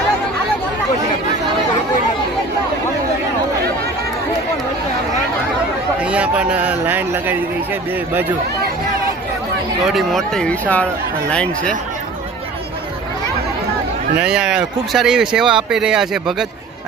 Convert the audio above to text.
અહીંયા પણ લાઈન લગાવી દીધી છે બે બાજુ, થોડી મોટી વિશાળ લાઈન છે અને અહીંયા ખૂબ સારી એવી સેવા આપી રહ્યા છે ભગત.